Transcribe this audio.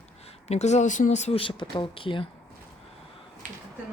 Мне казалось, у нас выше потолки. Это ты.